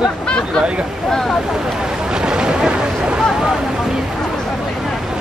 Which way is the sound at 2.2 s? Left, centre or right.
Centre.